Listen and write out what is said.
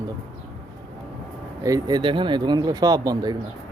এই দেখেন, এই দোকানগুলো সব বন্ধ এগুলো।